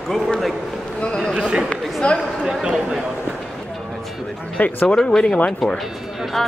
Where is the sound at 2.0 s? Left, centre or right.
Left.